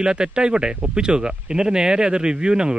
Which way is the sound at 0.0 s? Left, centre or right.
Right.